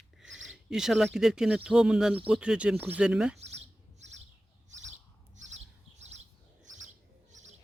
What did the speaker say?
İnşallah giderken de tohumundan götüreceğim kuzenime.